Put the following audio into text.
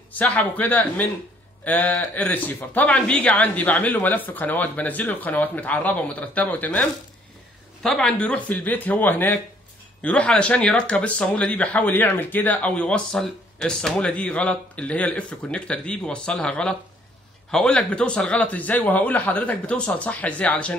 سحبه كده من الريسيفر. طبعا بيجي عندي بعمل له ملف قنوات، بنزل له القنوات متعربه ومترتبه وتمام. طبعا بيروح في البيت هو هناك، يروح علشان يركب الصاموله دي، بيحاول يعمل كده أو يوصل الصاموله دي غلط، اللي هي ال F connector دي بيوصلها غلط. هقول لك بتوصل غلط إزاي، وهقول لحضرتك بتوصل صح إزاي علشان.